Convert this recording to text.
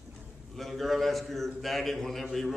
Little girl asked her daddy whenever he